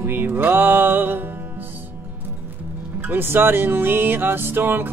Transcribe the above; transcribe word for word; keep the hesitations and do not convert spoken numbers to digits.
We rose when suddenly a storm.